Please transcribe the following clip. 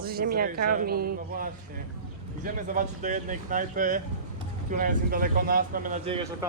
Z ziemniakami. No właśnie. Idziemy zobaczyć do jednej knajpy, która jest niedaleko nas. Mamy nadzieję, że tam.